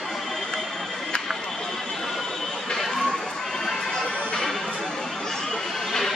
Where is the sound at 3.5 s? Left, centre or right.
Centre.